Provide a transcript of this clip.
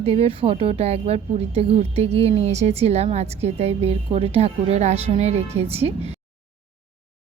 দেবের ফটোটা একবার পুরীতে ঘুরতে গিয়ে নিয়ে এসেছিলাম, আজকে তাই বের করে ঠাকুরের আসনে রেখেছি।